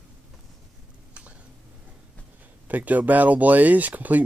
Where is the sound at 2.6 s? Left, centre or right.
Right.